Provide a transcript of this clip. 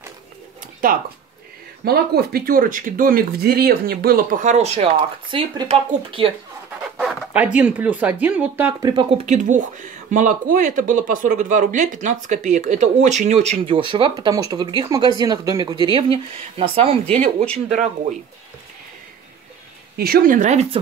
Так, молоко в пятерочке «Домик в деревне» было по хорошей акции. При покупке 1 плюс 1, вот так, при покупке двух, молоко это было по 42 рубля 15 копеек. Это очень-очень дешево, потому что в других магазинах «Домик в деревне» на самом деле очень дорогой. Еще мне нравится